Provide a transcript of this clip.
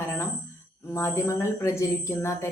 കാരണം മാധ്യമങ്ങൾ പ്രചരിക്കുന്ന.